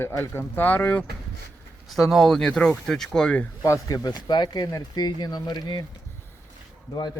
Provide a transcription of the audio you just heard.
Алькантарою. Встановлені трьохточкові паски безпеки, інерційні номерні. Давайте.